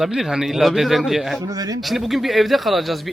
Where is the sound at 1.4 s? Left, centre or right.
Right.